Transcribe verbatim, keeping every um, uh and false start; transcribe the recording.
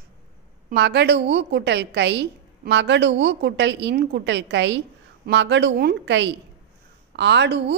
மகடு உ கூட்டல் கை, மகடு உ கூட்டல் இன் கூட்டல் கை, மகடு உன் கை. ஆடு உ.